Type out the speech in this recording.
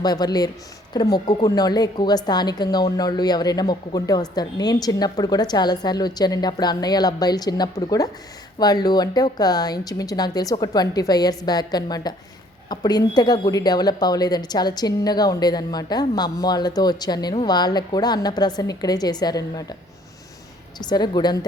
ఎవరు లేరు. ఇక్కడ మొక్కుకున్న వాళ్ళే ఎక్కువగా, స్థానికంగా ఉన్నవాళ్ళు ఎవరైనా మొక్కుకుంటే వస్తారు. నేను చిన్నప్పుడు కూడా చాలాసార్లు వచ్చానండి. అప్పుడు అన్నయ్య వాళ్ళ అబ్బాయిలు చిన్నప్పుడు కూడా వాళ్ళు, అంటే ఒక ఇంచుమించు నాకు తెలిసి ఒక 25 years back అనమాట. అప్పుడు ఇంతగా గుడి డెవలప్ అవ్వలేదండి, చాలా చిన్నగా ఉండేదన్నమాట. మా అమ్మ వాళ్ళతో వచ్చాను నేను, వాళ్ళకు కూడా అన్నప్రాసన ఇక్కడే చేశారనమాట. చూసారా గుడి అంతా.